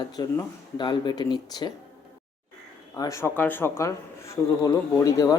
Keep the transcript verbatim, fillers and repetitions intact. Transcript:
তার জন্য ডাল বেটে নিচ্ছে। আর সকাল সকাল শুরু হলো বড়ি দেওয়ার।